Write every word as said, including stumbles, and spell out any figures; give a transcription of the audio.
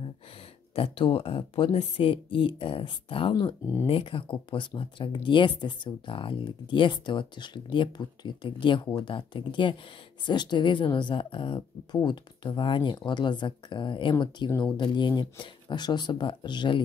da to podnese i stalno nekako posmatra gdje ste se udaljili, gdje ste otišli, gdje putujete, gdje hodate, gdje sve što je vezano za put, putovanje, odlazak, emotivno udaljenje. Vaša osoba želi.